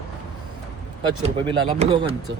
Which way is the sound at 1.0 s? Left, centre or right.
Centre.